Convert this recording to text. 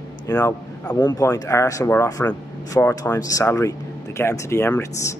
You know, at one point Arsenal were offering 4 times the salary to get him to the Emirates.